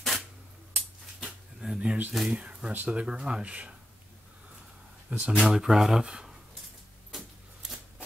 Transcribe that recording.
And then here's the rest of the garage. This I'm really proud of.